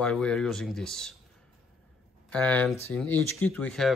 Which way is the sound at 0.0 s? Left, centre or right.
Centre.